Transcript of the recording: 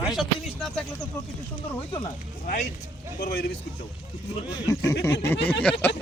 এইসব জিনিস না থাকলে তো প্রকৃতি সুন্দর হইতো না। রাইট, করবা এর বিস্কুট দাও।